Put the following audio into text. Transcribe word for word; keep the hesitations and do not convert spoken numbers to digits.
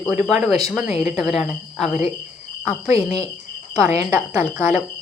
ഒരുപാട് വിഷമം നേരിട്ടവരാണ് അവർ. അപ്പം ഇനി പറയണ്ട തൽക്കാലം.